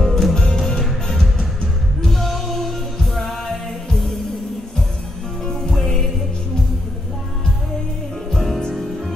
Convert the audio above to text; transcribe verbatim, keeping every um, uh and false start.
Know the Christ, the way, the truth, and the light.